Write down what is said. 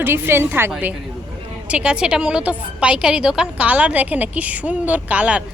Different থাকবে, ঠিক আছে। এটা মূলত পাইকারি দোকান। কালার দেখেন না কি সুন্দর কালার।